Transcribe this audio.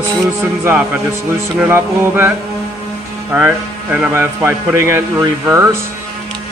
This loosens up. I just loosen it up a little bit. All right, and that's by putting it in reverse.